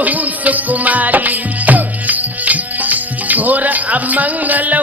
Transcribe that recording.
हूँ सुकुमारी, घोर अमंगल।